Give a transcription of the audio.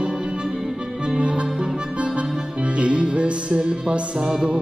Y ves el pasado.